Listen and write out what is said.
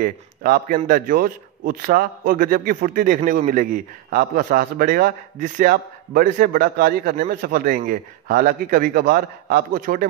आपके अंदर जोश, उत्साह और गजब की फुर्ती देखने को मिलेगी। आपका साहस बढ़ेगा, जिससे आप बड़े से बड़ा कार्य करने में सफल रहेंगे। हालांकि कभी कभार आपको छोटे